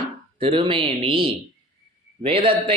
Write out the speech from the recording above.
திருமேனி. வேதத்தை.